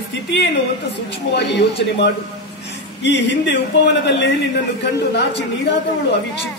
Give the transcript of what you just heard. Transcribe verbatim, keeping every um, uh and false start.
ಸ್ಥಿತಿ ಏನು ಅಂತ ಸೂಕ್ಷ್ಮವಾಗಿ ಯೋಚನೆ ಮಾಡು. ಈ ಹಿಂದೆ ಉಪವನದಲ್ಲೇ ನಿನ್ನನ್ನು ಕಂಡು ನಾಚಿ ನೀರಾದವಳು ಅವೀಕ್ಷಿತ.